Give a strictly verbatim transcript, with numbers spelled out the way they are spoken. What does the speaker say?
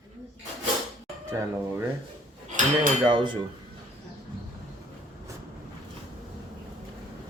ચાલો હવે અમે હું જાઉં છું.